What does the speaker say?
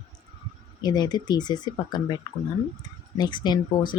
ఇదైతే తీసేసి పక్కన పెట్టుకున్నాను. నెక్స్ట్ నేను పూసలు.